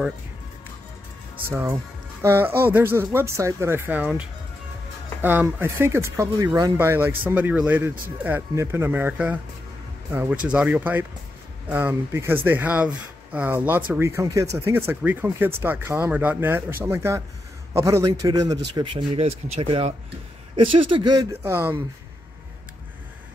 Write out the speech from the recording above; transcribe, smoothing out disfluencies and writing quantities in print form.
So, oh, there's a website that I found. I think it's probably run by like somebody related at Nippon America, which is AudioPipe, because they have lots of recone kits. I think it's like reconekits.com or .net or something like that. I'll put a link to it in the description. You guys can check it out. It's just a good,